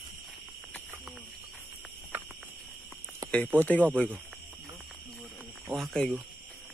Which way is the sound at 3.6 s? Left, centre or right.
Left.